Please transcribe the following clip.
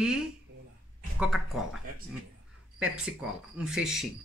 Coca-Cola. Pepsi-Cola, um fechinho.